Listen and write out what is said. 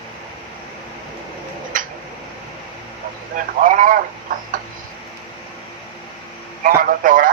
No, no,